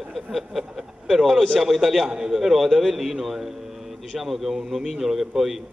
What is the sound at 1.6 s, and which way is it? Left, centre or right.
Speech, centre.